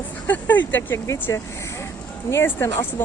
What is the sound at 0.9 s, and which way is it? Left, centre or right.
Speech, left.